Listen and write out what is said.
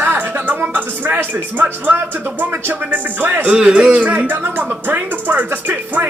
I know I'm about to smash this. Much love to the woman chilling in the glass. H-Mac, I know I'ma bring the words. I spit flame.